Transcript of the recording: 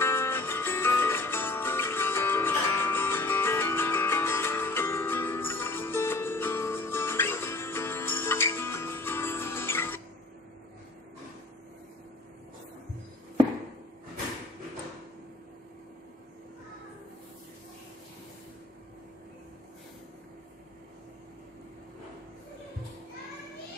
(no speech)